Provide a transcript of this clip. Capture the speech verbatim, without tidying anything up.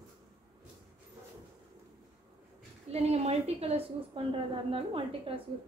இல்லை நீங்கள் multi colours use பண்ணுறதா இருந்தாலும் multi colours use.